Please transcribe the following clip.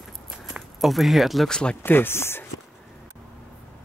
Over here it looks like this.